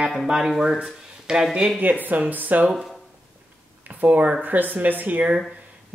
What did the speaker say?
Bath and Body Works. But I did get some soap for Christmas here.